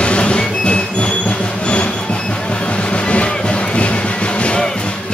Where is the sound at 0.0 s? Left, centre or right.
Left.